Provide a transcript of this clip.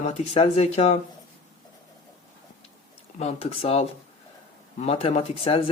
Matematiksel zeka, mantıksal, matematiksel.